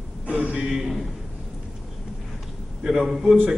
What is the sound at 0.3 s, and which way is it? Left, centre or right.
Speech, right.